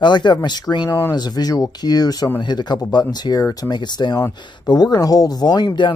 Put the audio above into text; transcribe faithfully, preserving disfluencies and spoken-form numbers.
I like to have my screen on as a visual cue, so I'm gonna hit a couple buttons here to make it stay on. But we're gonna hold volume down.